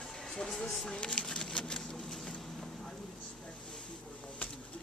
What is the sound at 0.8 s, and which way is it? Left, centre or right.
Speech, left.